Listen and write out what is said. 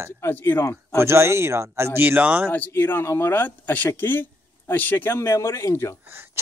از ایران. کجای ایران؟ از گیلان؟ از ایران آمارد، از شکی، از شکم میامره اینجا.